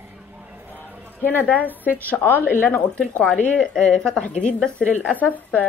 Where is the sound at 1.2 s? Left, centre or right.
Left.